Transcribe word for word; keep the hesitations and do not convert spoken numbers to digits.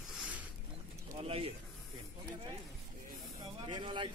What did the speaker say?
और लाइए। Pen. Pen वाला।